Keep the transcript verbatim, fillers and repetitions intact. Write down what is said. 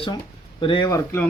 ഒരേ വർക്കിൽ.